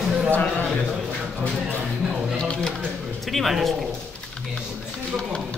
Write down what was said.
Trim 알려줄게요.